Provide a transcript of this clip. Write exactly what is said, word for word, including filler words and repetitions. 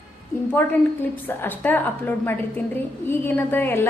Important clips ಅಷ್ಟೇ upload ಮಾಡಿರ್ತೀನಿ ರೀ. ಈಗೇನದ ಎಲ್ಲ.